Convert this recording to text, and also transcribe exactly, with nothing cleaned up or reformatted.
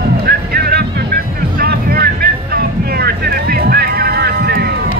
Let's give it up for Mister Sophomore and Miss Sophomore, Tennessee State University.